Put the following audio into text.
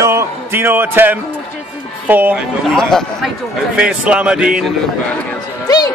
Dino attempt 4. Face slammer Dean.